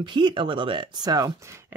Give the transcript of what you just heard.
Compete a little bit. So